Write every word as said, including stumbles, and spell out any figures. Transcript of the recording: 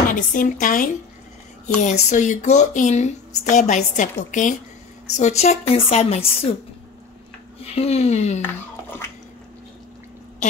At the same time. Yeah, so you go in step by step, okay? So check inside my soup. Hmm.